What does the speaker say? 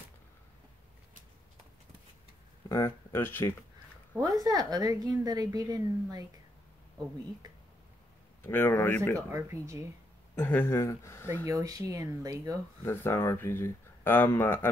It was cheap. What was that other game that I beat in like a week? I don't know. It was like an RPG. The Yoshi and Lego. That's not an RPG.